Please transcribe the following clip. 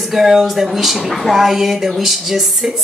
Girls, that we should be quiet, that we should just sit.